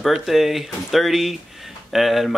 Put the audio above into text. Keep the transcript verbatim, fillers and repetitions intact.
Birthday, I'm thirty, and my